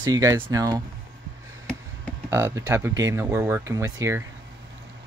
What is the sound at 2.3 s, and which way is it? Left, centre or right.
Speech, centre.